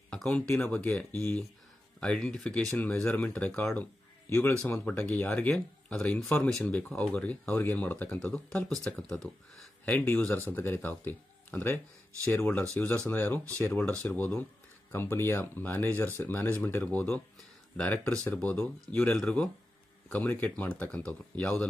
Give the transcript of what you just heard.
ಅಕೌಂಟಿನ ಬಗ್ಗೆ ಈ identification, measurement, record ಇವುಗಳಿಗೆ ಸಂಬಂಧಪಟ್ಟಂಗೆ ಯಾರಿಗೆ ಅದರ ಇನ್ಫಾರ್ಮೇಷನ್ ಬೇಕು ಅವ್ರಿಗೆ ಏನು ಮಾಡ್ತಕ್ಕಂಥದ್ದು, ತಲುಪಿಸ್ತಕ್ಕಂಥದ್ದು. ಎಂಡ್ ಯೂಸರ್ಸ್ ಅಂತ ಕರಿತಾ ಹೋಗ್ತೀವಿ. ಅಂದರೆ share holders. Users ಅಂದರೆ ಯಾರು? ಶೇರ್ ಹೋಲ್ಡರ್ಸ್ ಇರ್ಬೋದು, ಕಂಪನಿಯ ಮ್ಯಾನೇಜರ್ಸ್, ಮ್ಯಾನೇಜ್ಮೆಂಟ್ ಇರ್ಬೋದು, ಡೈರೆಕ್ಟರ್ಸ್ ಇರ್ಬೋದು, ಇವರೆಲ್ರಿಗೂ ಕಮ್ಯುನಿಕೇಟ್ ಮಾಡ್ತಕ್ಕಂಥದ್ದು. ಯಾವುದನ್ನು?